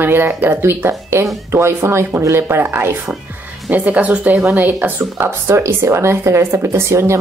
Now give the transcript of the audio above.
Manera gratuita en tu iPhone o disponible para iPhone. En este caso ustedes van a ir a su App Store y se van a descargar esta aplicación.